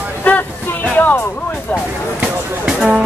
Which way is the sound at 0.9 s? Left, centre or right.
Left.